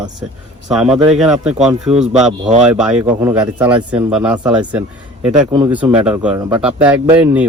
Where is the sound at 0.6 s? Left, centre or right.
Centre.